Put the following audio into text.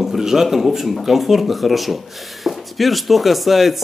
Прижатым, в общем, комфортно, хорошо. Теперь, что касается